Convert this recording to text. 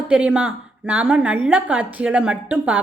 தெரியுமா? நாம் நல்ல காட்சிகளை மட்டும்.